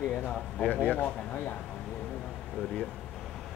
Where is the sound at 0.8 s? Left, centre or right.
Left.